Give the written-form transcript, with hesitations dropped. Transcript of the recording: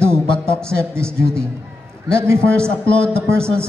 Do but to accept this duty. Let me first applaud the persons.